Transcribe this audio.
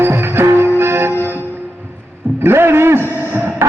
Ladies.